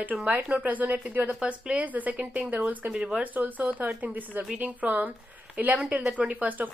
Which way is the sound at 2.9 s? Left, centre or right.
Centre.